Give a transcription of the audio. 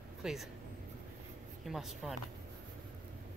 Please. You must run.